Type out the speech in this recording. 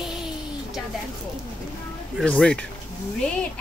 এইটা দেখো, এটা রেড। রেড।